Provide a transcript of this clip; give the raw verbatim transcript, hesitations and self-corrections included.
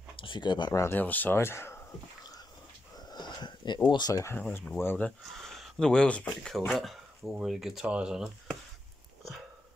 If you go back round the other side, it also, where's my welder? The wheels are pretty cool, that all really good tyres on them.